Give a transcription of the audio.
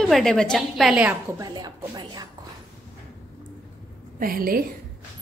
Birthday बच्चा। पहले आपको, पहले आपको, पहले आपको, पहले।